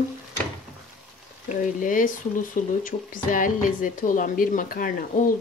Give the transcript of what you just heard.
Böyle sulu sulu çok güzel lezzeti olan bir makarna oldu.